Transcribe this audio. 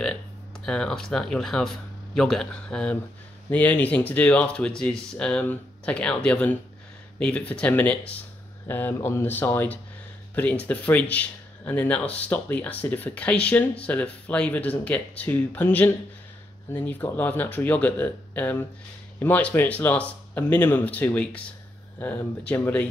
After that, you'll have yogurt. The only thing to do afterwards is take it out of the oven, leave it for 10 minutes on the side, put it into the fridge, and then that'll stop the acidification so the flavour doesn't get too pungent. And then you've got live natural yogurt that, in my experience, lasts a minimum of 2 weeks, but generally